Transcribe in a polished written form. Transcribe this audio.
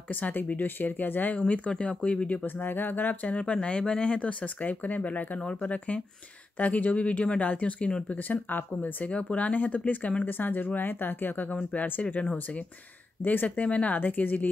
आपके साथ एक वीडियो शेयर किया जाए। उम्मीद करती हूँ आपको ये वीडियो पसंद आएगा। अगर आप चैनल पर नए बने हैं तो सब्सक्राइब करें, bell icon all पर रखें ताकि जो भी वीडियो मैं डालती हूँ उसकी नोटिफिकेशन आपको मिल सके। और पुराने हैं तो प्लीज़ कमेंट के साथ ज़रूर आएँ ताकि आपका कमेंट प्यार से रिटर्न हो सके। देख सकते हैं मैंने आधा केजी ली।